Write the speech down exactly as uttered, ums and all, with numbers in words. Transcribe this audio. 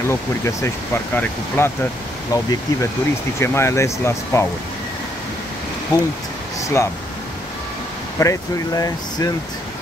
Locuri găsești parcare cu plată la obiective turistice, mai ales la spauri. Punct slab. Prețurile sunt